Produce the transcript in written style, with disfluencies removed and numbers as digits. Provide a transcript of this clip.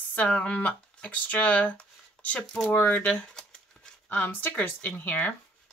Some extra chipboard stickers in here.